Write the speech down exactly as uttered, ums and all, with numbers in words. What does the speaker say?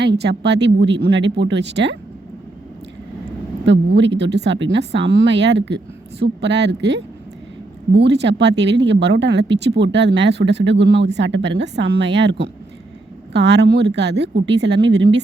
சப்பாத்தி பூரி முன்னாடியே போட்டு வச்சுட்டேன். இப்போ பூரிக்கு தொட்டு சாப்பிட்டிங்கன்னா செம்மையாக இருக்குது, சூப்பராக இருக்குது. பூரி சப்பாத்தியை விட நீங்கள் பரோட்டா நல்லா பிச்சு போட்டு அது மேலே சுட சுட குருமா ஊற்றி சாப்பிட்டு பாருங்கள், செம்மையாக இருக்கும். காரமும் இருக்காது. குட்டீஸ் எல்லாமே விரும்பி.